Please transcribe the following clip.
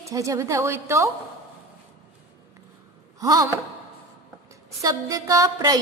ઝાઝા બધા હોય તો. હમ શબ્દ કા.